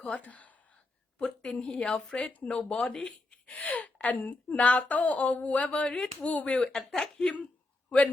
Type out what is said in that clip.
Putin, he afraid nobody, and NATO or whoever it is who will attack him when.